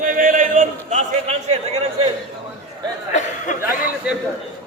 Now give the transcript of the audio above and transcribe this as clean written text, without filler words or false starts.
2500.